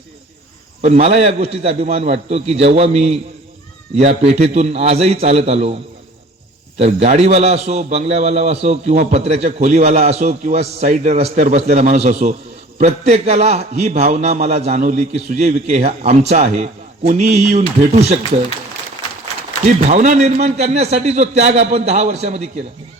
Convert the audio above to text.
पण मला या गोष्टीचा अभिमान वाटतो की जेव्हा मी या पेठेतून आजही चालत आलो, तर गाडीवाला असो, बंगल्यावाला असो किंवा पत्र्याच्या खोलीवाला असो किंवा साईड रस्त्यावर बसलेला माणूस असो, प्रत्येकाला ही भावना मला जाणवली की सुजय विखे हा आमचा आहे, कोणीही येऊन भेटू शकतं. ही भावना निर्माण करण्यासाठी जो त्याग आपण 10 वर्षामध्ये केला.